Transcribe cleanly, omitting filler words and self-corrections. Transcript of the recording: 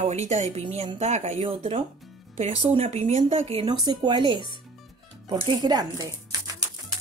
Bolita de pimienta, acá hay otro, pero es una pimienta que no sé cuál es, porque es grande.